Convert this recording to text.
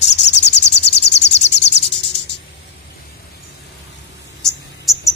(no speech)